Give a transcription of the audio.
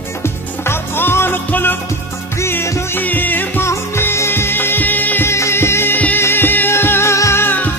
Arqon qilib dinu iymonni.